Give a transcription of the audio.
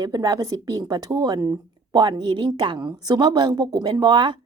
เพิ่นว่าเพิ่นสิปิ้งปลาทูอั่นป้อนอีลิงกัง สุมาเบิ่งพวกกูแม่นบ่